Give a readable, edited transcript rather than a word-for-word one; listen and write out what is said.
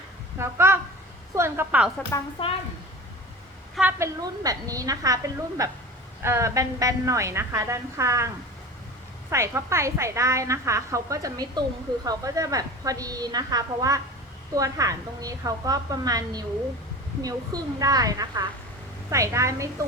แล้วก็ส่วนกระเป๋าสตางค์สั้น ถ้าเป็นรุ่นแบบนี้นะคะ เป็นรุ่นแบบ แบนๆหน่อยนะคะ ด้านข้าง ใส่เข้าไปใส่ได้นะคะ เขาก็จะไม่ตุงคือเขาก็จะแบบพอดีนะคะ เพราะว่าตัวฐานตรงนี้เขาก็ประมาณนิ้วครึ่งได้นะคะ ใส่ได้ไม่ตุง